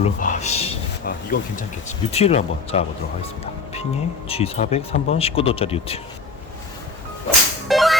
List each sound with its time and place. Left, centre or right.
0.0 s speech: centre
4.3 s speech: centre
7.3 s music: centre